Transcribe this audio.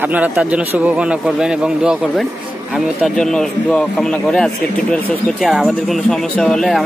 আপনারা তার জন্য শুভকামনা করবেন এবং দোয়া করবেন। আমিও তার জন্য দোয়া কামনা করে আজকে টিউটোরিয়াল শেষ করছি। আর আমাদের কোনো সমস্যা হলে।